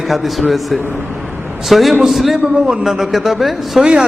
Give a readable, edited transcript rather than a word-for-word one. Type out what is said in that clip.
হাদিস রয়েছে। সহিহ মুসলিম এবং অন্যান্য কেতাবে সহিহ।